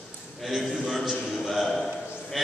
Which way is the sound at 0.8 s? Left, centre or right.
Centre.